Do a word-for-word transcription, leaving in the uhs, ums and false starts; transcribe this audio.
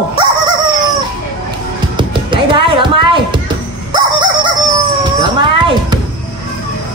Lấy đây, lượm ơi. Lượm ơi.